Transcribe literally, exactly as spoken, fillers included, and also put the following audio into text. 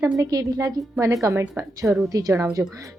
તમને કેવી લાગી, મને કમેન્ટમાં જરૂરથી જણાવજો.